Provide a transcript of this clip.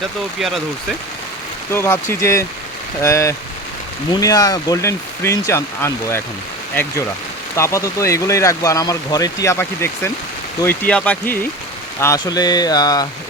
এটা তো পেয়ারা ধরছে। তো ভাবছি যে মুনিয়া গোল্ডেন ফ্রিঞ্চ আনবো এখন এক জোড়া। তো আপাতত এগুলোই রাখবো। আর আমার ঘরে টিয়া পাখি দেখছেন, তো ওই টিয়া পাখি আসলে।